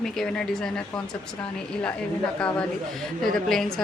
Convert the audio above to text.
మీకు ఏమైనా designer concepts కానీ ఇలా ఏమైనా కావాలి, లేదా ప్లెయిన్.